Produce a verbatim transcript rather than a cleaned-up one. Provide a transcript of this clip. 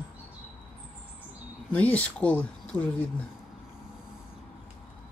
Но есть сколы, тоже видно.